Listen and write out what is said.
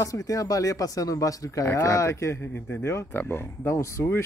Máximo que tem a baleia passando embaixo do caiaque, entendeu? Tá bom. Dá um susto.